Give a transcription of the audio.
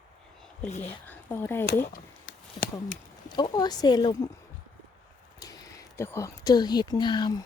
พู้นแหละ เว้าได้เด้ เจ้าของ โอ้ เซลม เจ้าของเจอเห็ดงาม